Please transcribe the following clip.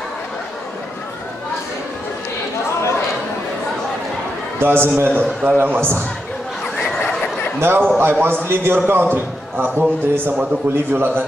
Doesn't matter, dar am asta. Now I must leave your country. Acum trebuie să mă duc cu Liviu la.